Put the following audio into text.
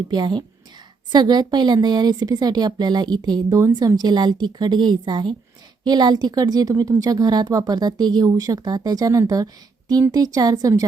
आहे. सगळ्यात पहिल्यांदा या रेसिपीसाठी आपल्याला इथे 2 चमचे लाल तिखट घ्यायचं आहे. हे लाल तिखट जे तुम्ही तुमच्या घरात वापरता ते घेऊ शकता. त्याच्यानंतर 3 ते 4 चमचे.